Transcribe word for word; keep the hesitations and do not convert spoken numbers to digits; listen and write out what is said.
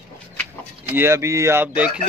ये अभी आप देख।